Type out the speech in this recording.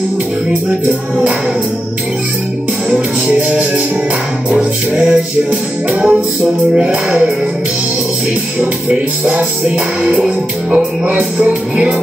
Prima dust. I wanna share, wanna treasure, oh so rare. Official face I see on my computer.